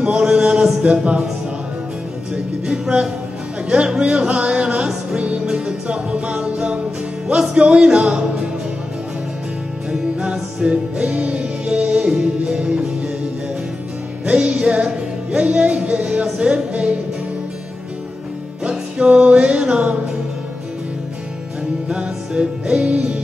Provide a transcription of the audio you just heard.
Morning and I step outside. I take a deep breath, I get real high and I scream at the top of my lungs, what's going on? And I said, hey, yeah, yeah, yeah, yeah. Hey, yeah, yeah, yeah, yeah. I said, hey, what's going on? And I said, hey.